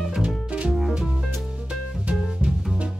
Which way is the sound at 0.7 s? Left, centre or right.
Centre.